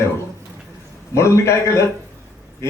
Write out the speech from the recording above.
होत. म्हणून मी काय केलं.